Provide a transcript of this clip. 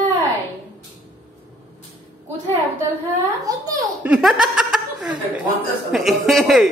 কোথায় আবু তালহা?